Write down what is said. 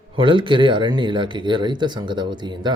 ಹೊಳಲ್ಕೆರೆ ಅರಣ್ಯ ಇಲಾಖೆಗೆ ರೈತ ಸಂಘದ ವತಿಯಿಂದ.